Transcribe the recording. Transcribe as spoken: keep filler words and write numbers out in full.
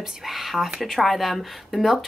You have to try them. The milk